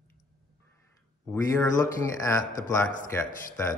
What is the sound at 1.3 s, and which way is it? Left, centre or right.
Speech, centre.